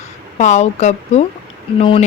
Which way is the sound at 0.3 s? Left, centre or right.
Left.